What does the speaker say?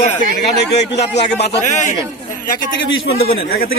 10 second, কারণ একটু দাঁত লাগে 1 থেকে 20 পর্যন্ত গোনেন, 1 থেকে।